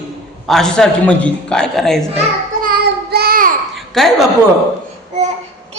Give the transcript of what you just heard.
अशी सारखी म्हणजे काय करायचं आहे? काय बापू?